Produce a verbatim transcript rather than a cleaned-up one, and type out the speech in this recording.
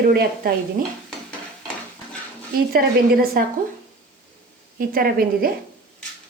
ಈರುಳ್ಳಿ ಹಾಕ್ತಾ ಇದ್ದೀನಿ. ಈ ಥರ ಬೆಂದಿರೋ ಸಾಕು. ಈ ಥರ ಬೆಂದಿದೆ.